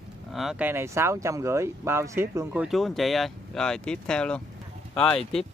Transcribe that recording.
Đó, cây này 650 bao ship luôn cô chú anh chị ơi. Rồi tiếp theo luôn. Rồi tiếp.